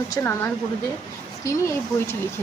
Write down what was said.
হচ্ছেন আমার গুরুদেব, তিনি এই বইটি লিখেছেন।